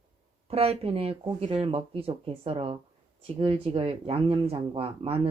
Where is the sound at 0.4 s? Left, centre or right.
Right.